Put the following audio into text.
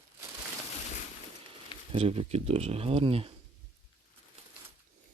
Грибики дуже гарні.